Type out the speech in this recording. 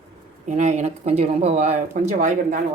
ஏன்னா எனக்கு கொஞ்சம் ரொம்ப கொஞ்சம் வாய்வு இருந்தாலும்.